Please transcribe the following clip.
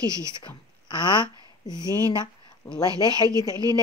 كي جيتكم زينة، الله لا يحيد علينا.